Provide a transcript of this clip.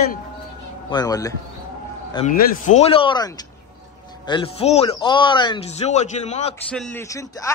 وين ولا؟ من ال full orange. ال full orange زوج الماكس اللي كنت.